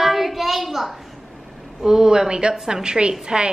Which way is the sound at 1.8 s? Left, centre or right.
Right.